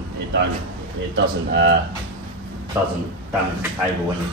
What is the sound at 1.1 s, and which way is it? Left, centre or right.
Speech, right.